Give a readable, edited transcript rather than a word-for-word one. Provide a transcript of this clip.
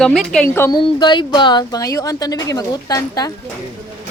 Gamit kay kamunggay ba? Pangayuan ta na kay magutan ta.